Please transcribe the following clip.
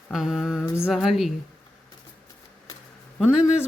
Взагалі. Вони не